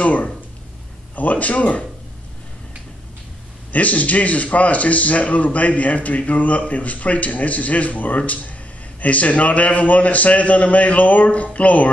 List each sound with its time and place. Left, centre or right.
0.0 s speech: left
3.7 s speech: left